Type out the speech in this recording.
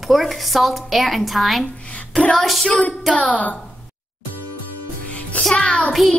Pork, salt, air, and time. Prosciutto! Ciao, people!